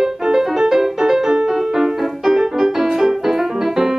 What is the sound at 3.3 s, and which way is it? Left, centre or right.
Keyboard, centre.